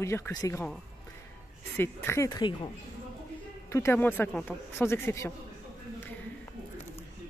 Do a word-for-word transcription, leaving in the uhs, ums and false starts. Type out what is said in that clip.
Vous dire que c'est grand, hein. C'est très très grand. Tout est à moins de cinquante, hein, sans exception.